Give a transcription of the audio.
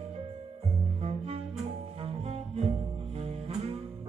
(no speech)